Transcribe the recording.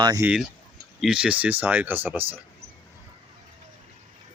Sahil ilçesi, sahil kasabası.